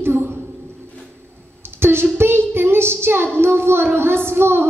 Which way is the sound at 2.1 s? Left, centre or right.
Right.